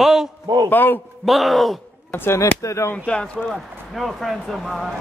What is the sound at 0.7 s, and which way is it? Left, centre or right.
Speech, left.